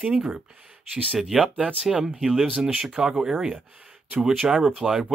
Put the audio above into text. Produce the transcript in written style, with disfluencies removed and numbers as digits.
Group. She said, yep, that's him. He lives in the Chicago area. To which I replied,